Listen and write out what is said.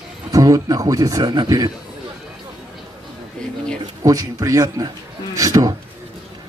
Флот находится на передовой. И мне очень приятно, что